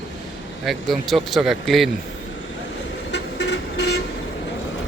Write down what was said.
একদম চকচকা ক্লিন।